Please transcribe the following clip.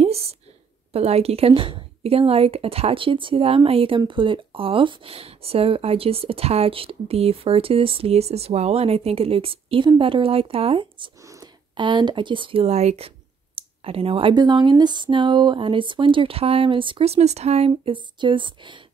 But like you can like attach it to them and you can pull it off. So I just attached the fur to the sleeves as well, and I think it looks even better like that. And I just feel like, I don't know, I belong in the snow, and it's winter time, it's Christmas time, it's just